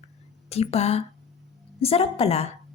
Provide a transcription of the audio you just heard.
Diba? Masarap pala.